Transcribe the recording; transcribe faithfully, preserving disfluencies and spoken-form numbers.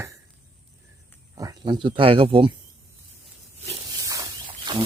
อ่ะหลังสุดท้ายครับผม